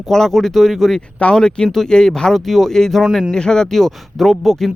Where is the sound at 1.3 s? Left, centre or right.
Centre.